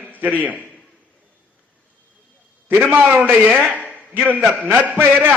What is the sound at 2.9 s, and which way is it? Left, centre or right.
Speech, right.